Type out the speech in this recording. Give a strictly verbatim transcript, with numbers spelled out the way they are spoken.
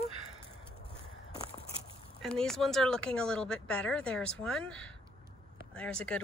And these ones are looking a little bit better. There's one. There's a good